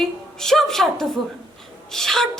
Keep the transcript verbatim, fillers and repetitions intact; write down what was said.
সব স্বার্থপর, স্বার্থ।